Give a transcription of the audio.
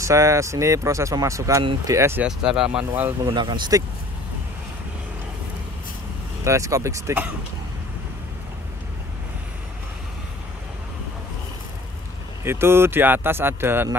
Ini proses pemasukan DS ya secara manual menggunakan stick, telescopic stick. Itu di atas ada